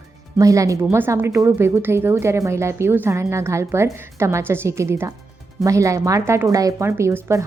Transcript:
મહિલાની બૂમો સાંભળી ટોળું ભેગું થઈ ગયું ત્યારે મહિલાએ પિયુષ ધાણંદના ગાલ પર તમાચા ઝીકી દીધા. મહિલાએ મારતા ટોળાએ પણ પિયુષ પર